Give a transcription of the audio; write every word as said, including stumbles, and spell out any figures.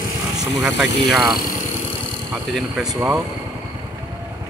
A Samu já tá aqui já atendendo o pessoal.